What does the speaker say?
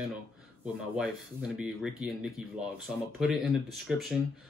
Channel with my wife. It's gonna be Ricky and Nikki vlog. So I'm gonna put it in the description.